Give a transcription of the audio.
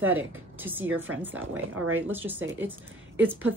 Pathetic to see your friends that way, all right? Let's just say it's